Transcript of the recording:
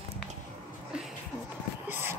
Puppies.